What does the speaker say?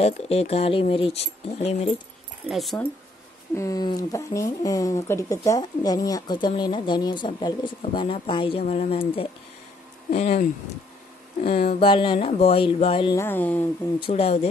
काली मिर्च, लहसुन, पानी, कड़ी पत्ता, धनिया, கொத்தமல்லினா தனியா सब डाल के उसको बना पाई जो मला मानते। उबालना, बॉइलना சூடாகுது.